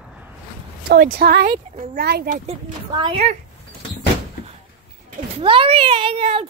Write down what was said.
Go inside, arrive at the fire. It's very.